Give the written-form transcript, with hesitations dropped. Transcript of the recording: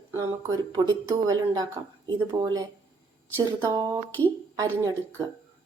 നമുക്കൊരു പൊടിത്തൂവലുണ്ടാക്കാം. ഇതുപോലെ ചെറുതാക്കി അരിഞ്ഞെടുക്കുക.